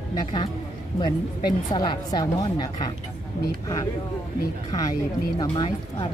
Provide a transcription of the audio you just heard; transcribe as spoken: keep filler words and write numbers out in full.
นะคะ เหมือนเป็นสลัดแซลมอนนะคะ มีผัก มีไข่ มีหน่อไม้ฝ